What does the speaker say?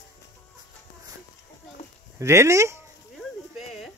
Really? Really bad.